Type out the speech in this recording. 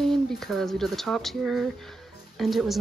Because we did the top tier and it was